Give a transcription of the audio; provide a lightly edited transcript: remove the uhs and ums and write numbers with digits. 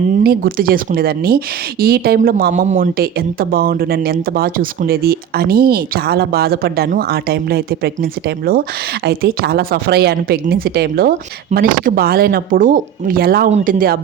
అన్నీ గుర్తు చేసుకునేదాన్ని. ఈ టైంలో మా అమ్మమ్మ ఉంటే ఎంత బాగుండు, నన్ను ఎంత బాగా చూసుకునేది అని చాలా బాధపడ్డాను ఆ టైంలో అయితే. ప్రెగ్నెన్సీ టైంలో అయితే చాలా సఫర్ అయ్యాను. ప్రెగ్నెన్సీ టైంలో మనిషికి బాగాలేనప్పుడు ఎలా ఉంటుంది ఆ.